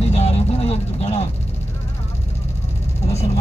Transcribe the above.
जा रही थी ना ये गड़ा।